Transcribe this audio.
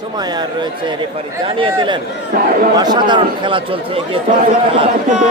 সময় আর রয়েছে, রেফারি জানিয়ে দিলেন। অসাধারণ খেলা চলছে, এগিয়ে চলছে খেলা।